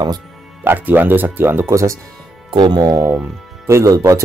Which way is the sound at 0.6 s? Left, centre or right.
Right.